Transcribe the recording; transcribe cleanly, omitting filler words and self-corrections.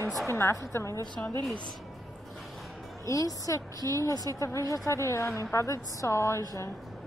Espinafre também deve ser uma delícia. Esse aqui, receita vegetariana, empada de soja.